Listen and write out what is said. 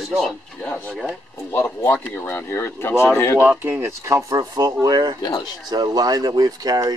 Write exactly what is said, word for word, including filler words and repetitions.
Store. Yes. Okay. A lot of walking around here. It comes in A lot of handy. walking. It's comfort footwear. Yes. It's a line that we've carried.